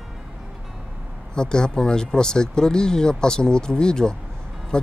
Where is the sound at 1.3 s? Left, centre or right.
Centre.